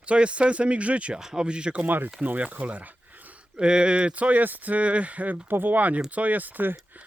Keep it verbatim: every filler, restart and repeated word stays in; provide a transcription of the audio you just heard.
Co jest sensem ich życia? O, widzicie, komary tną jak cholera. Yy, Co jest yy, powołaniem? Co jest yy,